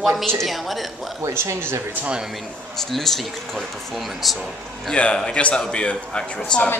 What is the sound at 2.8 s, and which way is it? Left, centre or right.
A woman's voice, centre.